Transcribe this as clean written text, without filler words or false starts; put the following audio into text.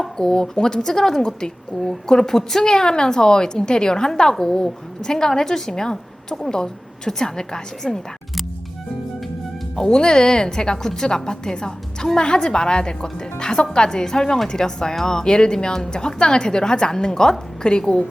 뭔가 좀 찌그러진 것도 있고 그걸 보충해야 하면서 인테리어를 한다고 좀 생각을 해주시면 조금 더 좋지 않을까 싶습니다. 오늘은 제가 구축 아파트에서 정말 하지 말아야 될 것들 5가지 설명을 드렸어요. 예를 들면 이제 확장을 제대로 하지 않는 것, 그리고